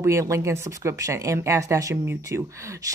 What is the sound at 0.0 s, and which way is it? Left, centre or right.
Speech, right.